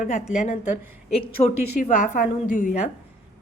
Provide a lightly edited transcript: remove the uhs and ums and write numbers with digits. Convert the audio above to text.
घातल्यानंतर एक छोटीशी वाफ आणून देऊया.